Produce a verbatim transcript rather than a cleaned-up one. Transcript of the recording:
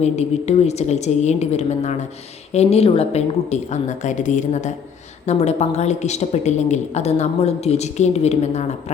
വേണ്ടി വിട്ടുവീഴ്ചകൾ ചെയ്യേണ്ടി വരുമെന്നാണ് എന്നിലുള്ള പെൺകുട്ടി അന്ന് കരുതിയിരുന്നത്. നമ്മുടെ പങ്കാളിക്ക് ഇഷ്ടപ്പെട്ടില്ലെങ്കിൽ അത് നമ്മളും ത്യജിക്കേണ്ടി വരുമെന്നാണ്.